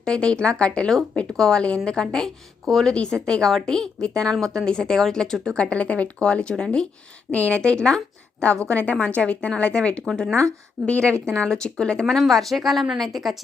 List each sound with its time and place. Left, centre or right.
0.0 s speech: centre
2.9 s a woman's voice: centre
8.6 s speech: left; by 13.3 s centre